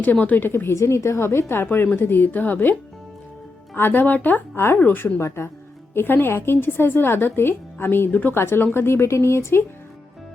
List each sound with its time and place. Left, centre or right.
0.0 s speech: left
0.4 s a woman's voice: left
0.8 s a woman's voice: left
3.8 s a woman's voice: left
5.9 s a woman's voice: left
8.1 s speech: left
8.4 s a woman's voice: left